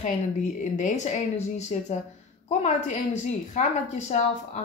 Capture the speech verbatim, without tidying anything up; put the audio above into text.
Degenen die in deze energie zitten, kom uit die energie. Ga met jezelf aan.